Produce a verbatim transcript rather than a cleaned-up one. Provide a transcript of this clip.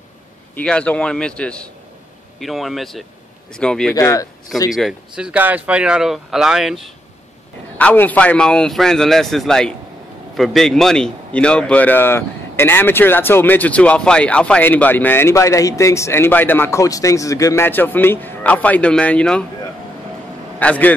You guys don't want to miss this. You don't want to miss it. We It's gonna be a good. It's gonna six, be good. Six guys fighting out of Alliance. I won't fight my own friends unless it's like for big money, you know. Right. But uh, in amateurs, I told Mitchell too, I'll fight. I'll fight anybody, man. Anybody that he thinks, anybody that my coach thinks is a good matchup for me, right. I'll fight them, man. You know. Yeah. That's good.